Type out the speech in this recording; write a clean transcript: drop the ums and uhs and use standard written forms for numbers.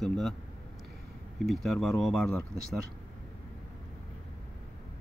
Bir miktar varroa vardı arkadaşlar.